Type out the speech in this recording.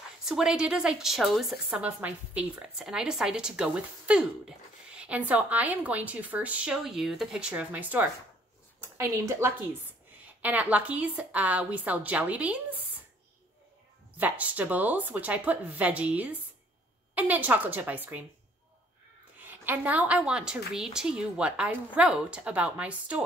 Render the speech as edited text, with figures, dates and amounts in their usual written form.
So what I did is I chose some of my favorites and I decided to go with food. And so I am going to first show you the picture of my store. I named it Lucky's. And at Lucky's, we sell jelly beans, vegetables, which I put veggies, and mint chocolate chip ice cream. And now I want to read to you what I wrote about my store.